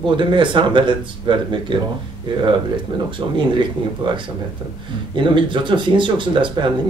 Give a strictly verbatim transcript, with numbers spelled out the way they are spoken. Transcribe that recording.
Både med samhället väldigt mycket Ja. i övrigt, men också om inriktningen på verksamheten. Mm. Inom idrotten finns ju också den där spänningen.